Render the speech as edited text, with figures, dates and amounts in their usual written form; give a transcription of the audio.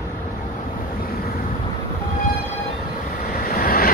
(no speech)